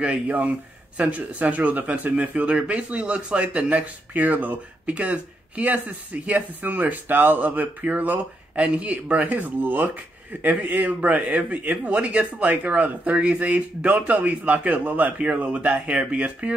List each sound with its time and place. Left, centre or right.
0.0 s a man's voice: right
8.5 s a man's voice: right